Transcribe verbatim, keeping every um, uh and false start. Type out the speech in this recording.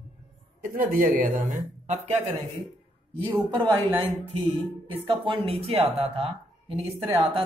इतना दिया गया था हमें। अब क्या करेंगे, ये ऊपर वाली लाइन थी, इसका पॉइंट नीचे आता था, यानी इस तरह आता।